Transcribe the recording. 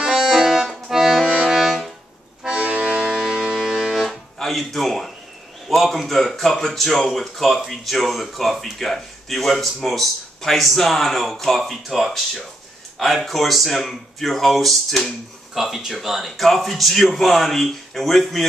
How you doing? Welcome to Cup of Joe with Coffee Joe, the Coffee Guy, the web's most paisano coffee talk show. I, of course, am your host and Coffee Giovanni. Coffee Giovanni, and with me,